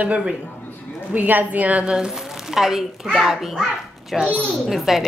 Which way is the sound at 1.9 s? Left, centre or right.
Centre.